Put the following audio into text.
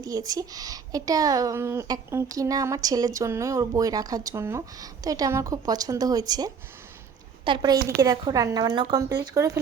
দিয়েছি। এটা কিনা আমার ছেলের জন্যই, ওর বই রাখার জন্য। তো এটা আমার খুব পছন্দ হয়েছে। তারপরে এইদিকে দেখো রান্নাবান্নাও কমপ্লিট করে।